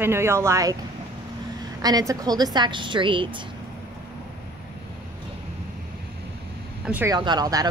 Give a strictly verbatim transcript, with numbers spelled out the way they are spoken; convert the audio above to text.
I know y'all like. And it's a cul-de-sac street. I'm sure y'all got all that.